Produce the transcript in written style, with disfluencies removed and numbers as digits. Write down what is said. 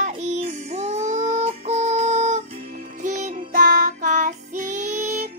Ibuku, cinta kasih.